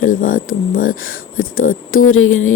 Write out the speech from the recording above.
ಅಲ್ವಾ, ತುಂಬ 10:30ಗೆ.